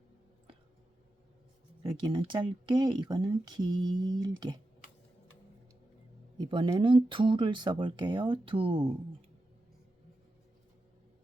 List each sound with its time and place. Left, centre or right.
1.8 s speech: centre
6.3 s speech: centre